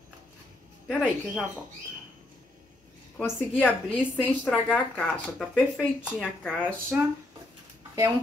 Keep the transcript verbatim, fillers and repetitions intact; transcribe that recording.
Peraí que eu já volto. Consegui abrir sem estragar a caixa. Tá perfeitinha a caixa. É um